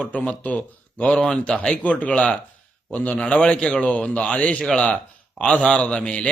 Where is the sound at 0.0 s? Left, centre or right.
Centre.